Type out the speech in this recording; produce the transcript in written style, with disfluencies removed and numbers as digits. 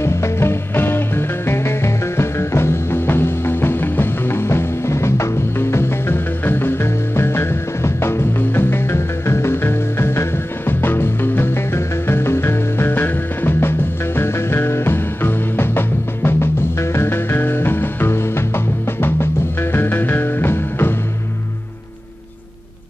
(no speech)